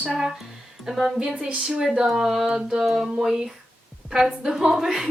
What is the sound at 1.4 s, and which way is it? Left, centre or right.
A woman's voice, centre.